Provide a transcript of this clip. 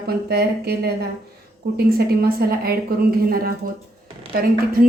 आपण तयार केलेला कुटिंगसाठी मसाला ॲड करून घेणार आहोत, कारण की थंड.